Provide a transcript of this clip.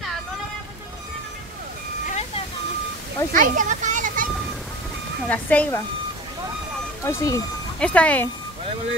Hoy sí. Ay, se va a caer la ceiba. La ceiba. Hoy sí. Esta es.